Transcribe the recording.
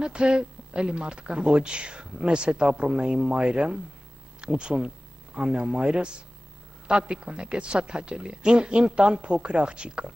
Թե էլի մարդ կա։ Ոչ, մեզ հետ ապրում է իմ մայրը, 80 ամյա մայրս։ Տատիկ ունեք, էս շատ հաճելի է։ Իմ տան փոքր աղջիկը։